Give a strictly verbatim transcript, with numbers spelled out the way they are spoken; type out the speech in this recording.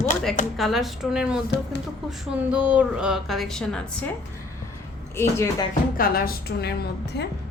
দেখেন, কালার স্টোনের মধ্যেও কিন্তু খুব সুন্দর কালেকশন আছে। এই যে দেখেন, কালার স্টোনের মধ্যে।